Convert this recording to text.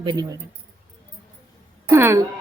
ಬನ್ನಿ ಒಳಗಡೆ. ಹಾಂ.